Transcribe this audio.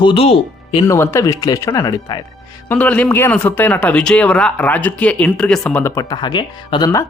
ಎನ್ನುವಂಥ ವಿಶ್ಲೇಷಣೆ ನಡೀತಾ ಇದೆ. ಒಂದು ವೇಳೆ ನಿಮ್ಗೆ ಏನು ಅನ್ಸುತ್ತೆ ನಟ ವಿಜಯ್ ಅವರ ರಾಜಕೀಯ ಎಂಟ್ರಿಗೆ ಸಂಬಂಧಪಟ್ಟ ಹಾಗೆ? ಅದನ್ನು